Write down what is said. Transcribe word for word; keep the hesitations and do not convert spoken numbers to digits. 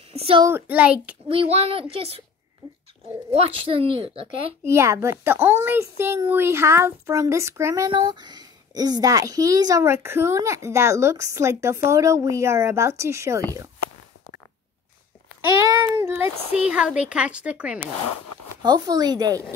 So, like, We want to just watch the news, okay? yeah, but the only thing we have from this criminal is that he's a raccoon that looks like the photo we are about to show you. And let's see how they catch the criminal. Hopefully they